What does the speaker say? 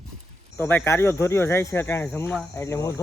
તો ભાઈ કાર્યો ધોર્યો જાય છે અટાણે જમવા, એટલે હું.